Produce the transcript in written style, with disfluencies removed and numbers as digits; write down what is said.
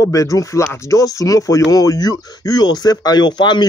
Bedroom flat, just small for your own, you yourself and your family.